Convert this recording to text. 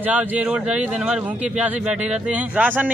जाओ जे रोड जरिए दिन भर भूखे प्यासे बैठे रहते हैं। राशन।